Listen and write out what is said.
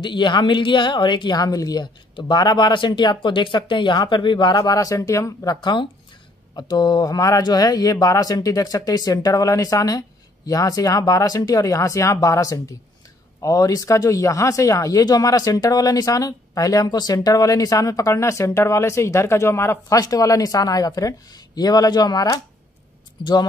यहाँ मिल गया है और एक यहाँ मिल गया है। तो 12-12 सेंटी आपको देख सकते हैं, यहाँ पर भी 12-12 सेंटी हम रखा हूँ। तो हमारा जो है ये 12 सेंटी देख सकते हैं, सेंटर वाला निशान है, यहाँ से यहाँ 12 सेंटी और यहाँ से यहाँ 12 सेंटी। और इसका जो यहाँ से यहाँ ये जो हमारा सेंटर वाला निशान है, पहले हमको सेंटर वाले निशान में पकड़ना है। सेंटर वाले से इधर का जो हमारा फर्स्ट वाला निशान आएगा फ्रेंड, ये वाला जो हमारा